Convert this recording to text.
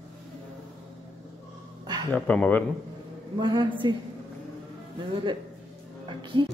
Ya puede mover, ¿no? Ajá, sí. Me duele aquí.